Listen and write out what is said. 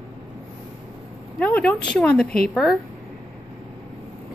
No, don't chew on the paper.